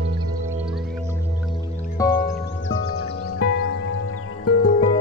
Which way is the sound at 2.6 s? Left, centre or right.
Left.